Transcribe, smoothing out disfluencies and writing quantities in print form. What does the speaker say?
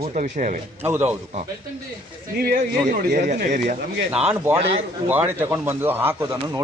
ವಿಷಯವೇ. ಹೌದೌದು. ನೀವು ಏನ್ ನೋಡಿದ್ರಿ ಅದನ್ನ ಹೇಳಿ. ಏರಿಯಾ. ನಮ್ಗೆ. ನಾನು ಬಾಡಿ ತಗೊಂಡು ಬಂದು ಹಾಕೋದನ್ನು.